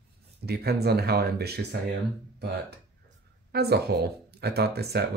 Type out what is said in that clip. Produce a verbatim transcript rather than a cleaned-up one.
It depends on how ambitious I am, but as a whole, I thought the set